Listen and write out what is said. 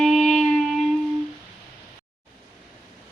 (no speech)